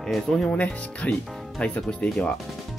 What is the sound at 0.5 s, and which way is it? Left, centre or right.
Speech, centre.